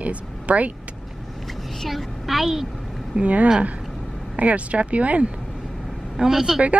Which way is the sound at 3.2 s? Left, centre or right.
Right.